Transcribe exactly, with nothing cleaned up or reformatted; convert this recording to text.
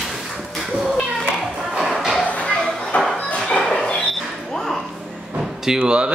Do you love